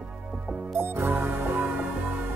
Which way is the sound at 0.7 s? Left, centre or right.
Right.